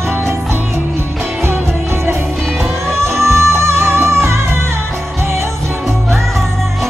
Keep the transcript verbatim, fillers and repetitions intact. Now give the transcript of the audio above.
So please, baby, eu voar.